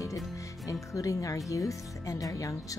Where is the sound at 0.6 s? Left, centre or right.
Left.